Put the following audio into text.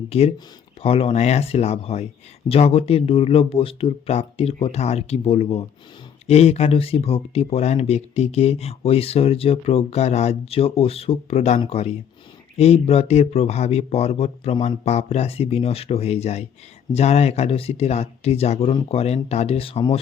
যজ্ঞের ফল অনায়াসে লাভ হয়। জগতের দুর্লভ বস্তুর প্রাপ্তির কথা আর কি বলবো। এই একাদশী ভক্তিপরায়ণ ব্যক্তিকে ঐশ্বর্য, প্রজ্ঞা, রাজ্য ও সুখ প্রদান করে। এই ব্রতের প্রভাবে পর্বত প্রমাণ পাপরাশি বিনষ্ট হয়ে যায়। যারা একাদশীতে রাত্রি জাগরণ করেন তাদের সমস্ত।